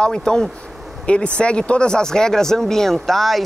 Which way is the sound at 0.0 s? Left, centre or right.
Centre.